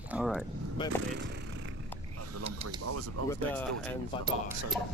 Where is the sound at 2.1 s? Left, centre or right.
Right.